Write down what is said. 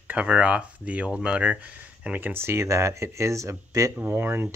Cover off the old motor, and we can see that it is a bit worn.